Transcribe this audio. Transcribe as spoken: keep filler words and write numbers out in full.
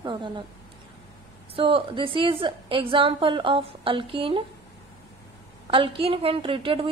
ನೋಡೋಣ. So this is example of alkene. Alkene when treated.